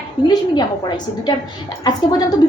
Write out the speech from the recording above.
English মিডিয়ামও পড়াইছি, দুটা আজকে পর্যন্ত।